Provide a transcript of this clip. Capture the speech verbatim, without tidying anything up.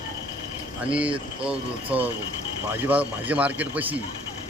आणि तो तो भाजी भाजी मार्केटपाशी.